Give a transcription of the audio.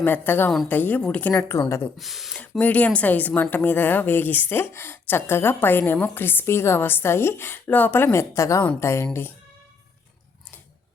మెత్తగా ఉంటాయి, ఉడికినట్లు ఉండదు. మీడియం సైజు మంట మీద వేగిస్తే చక్కగా పైనేమో క్రిస్పీగా వస్తాయి, లోపల మెత్తగా ఉంటాయండి.